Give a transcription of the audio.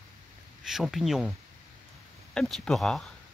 Champignon un petit peu rare.